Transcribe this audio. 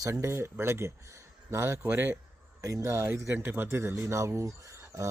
Sunday ಬೆಳಗ್ಗೆ 4:30ಯಿಂದ 5 ಗಂಟೆ ಮಧ್ಯದಲ್ಲಿ ನಾವು.